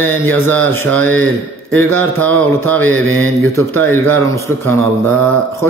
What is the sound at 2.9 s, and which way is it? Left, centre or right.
Mantra, right.